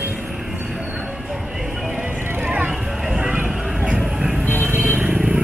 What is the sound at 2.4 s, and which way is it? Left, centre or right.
Vehicle, right.